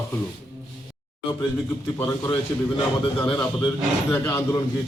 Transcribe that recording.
হলো। প্রেস বিজ্ঞপ্তি প্রদান করা হয়েছে। বিভিন্ন আমাদের জানেন, আপনাদের কিছুদিন আগে আন্দোলন গিয়েছে।